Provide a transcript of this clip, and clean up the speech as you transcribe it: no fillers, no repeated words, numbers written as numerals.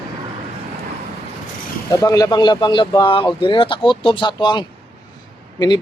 Labang, labang, labang, labang. Og diri na takutob sa atuang mini.